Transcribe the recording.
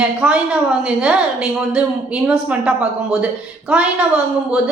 காயினாக வாங்குங்க. நீங்கள் வந்து இன்வெஸ்ட்மெண்ட்டாக பார்க்கும்போது காயினாக வாங்கும்போது.